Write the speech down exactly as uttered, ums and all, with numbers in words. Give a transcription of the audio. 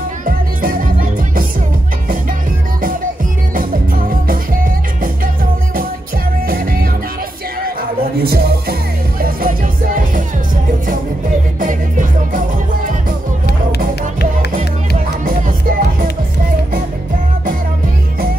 Bunnies that I like to pursue. Now even though they're eating out the palm of my hand, there's only one carrot and they all gotta share it. I love you so. Hey, that's what you say. You tell me, baby, baby, please don't go away. But when I play, I never stay. I never stay. Every girl that I meet.